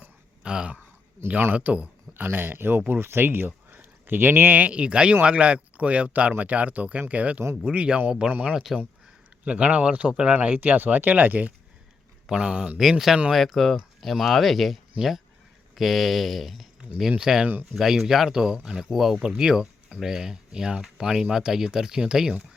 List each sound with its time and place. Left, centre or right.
0.4 s speech: centre
1.2 s speech: right
1.5 s speech: right
2.1 s speech: right
4.6 s speech: right
8.5 s speech: centre
9.4 s speech: right
10.3 s speech: right
12.3 s speech: centre
12.8 s speech: centre
17.1 s speech: centre
19.2 s speech: centre